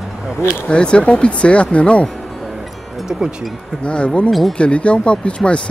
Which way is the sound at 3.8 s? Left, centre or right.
Left.